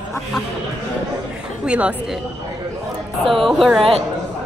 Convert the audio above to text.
We lost it. So we're at